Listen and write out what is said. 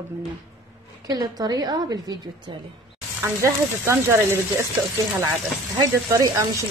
منها. كل الطريقة بالفيديو التالي. عم جهز الطنجرة اللي بدي اسلق فيها العدس. هيدي الطريقة مش.